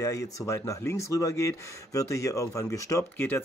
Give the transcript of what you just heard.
Der hier zu weit nach links rüber geht, wird er hier irgendwann gestoppt, geht er